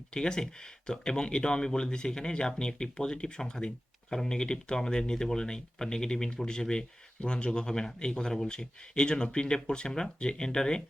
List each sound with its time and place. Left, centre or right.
0.1 s speech: left
7.7 s speech: centre